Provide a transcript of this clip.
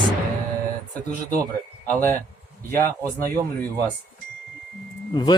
Це дуже добре, але я ознайомлюю вас. Ви